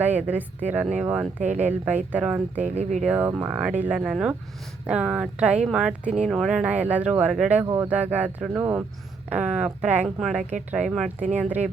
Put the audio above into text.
ಎದುರಿಸ್ತೀರ ನೀವು ಅಂಥೇಳಿ, ಎಲ್ಲಿ ಬೈತಾರೋ ಅಂತೇಳಿ ವಿಡಿಯೋ ಮಾಡಿಲ್ಲ ನಾನು. ಟ್ರೈ ಮಾಡ್ತೀನಿ, ನೋಡೋಣ. ಎಲ್ಲಾದರೂ ಹೊರಗಡೆ ಹೋದಾಗಾದ್ರೂ ಪ್ರ್ಯಾಂಕ್ ಮಾಡೋಕ್ಕೆ ಟ್ರೈ ಮಾಡ್ತೀನಿ. ಅಂದರೆ.